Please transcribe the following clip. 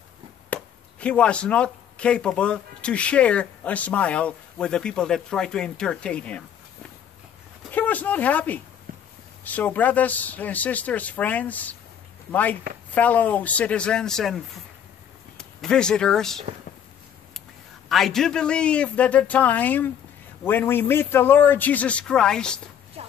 He was not capable to share a smile with the people that tried to entertain him. He was not happy. So brothers and sisters, friends, my fellow citizens and visitors, I do believe that the time when we meet the Lord Jesus Christ,